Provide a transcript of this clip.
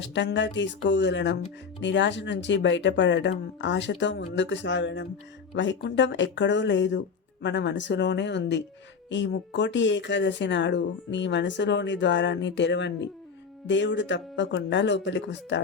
కష్టంగా తీసుకోగలడం, నిరాశ నుంచి బయటపడటం, ఆశతో ముందుకు సాగడం. వైకుంఠం ఎక్కడో లేదు, మన మనసులోనే ఉంది. ఈ ముక్కోటి ఏకాదశి నాడు నీ మనసులోని ద్వారాన్ని తెరవండి. దేవుడు తప్పకుండా లోపలికి వస్తాడు.